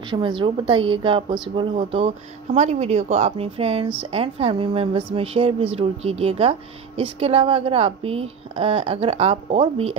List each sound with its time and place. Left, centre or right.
0.1 s a woman's voice: centre